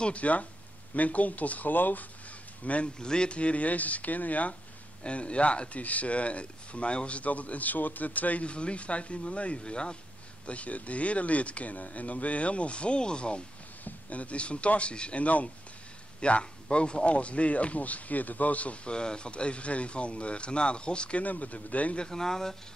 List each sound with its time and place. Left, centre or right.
0.0 s speech: left
2.6 s speech: left
3.0 s speech: left
5.0 s speech: left
10.4 s speech: left
13.8 s speech: left
18.9 s speech: left
21.2 s speech: left
21.9 s speech: centre